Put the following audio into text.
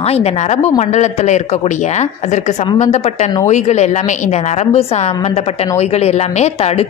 இந்த நரம்பு மண்டலத்தில் இருக்கக்கூடிய அதற்கு சம்பந்தப்பட்ட நோய்கள் எல்லாமே, இந்த நரம்பு சம்பந்தப்பட்ட நோய்கள் எல்லாமே தடுக்கும்.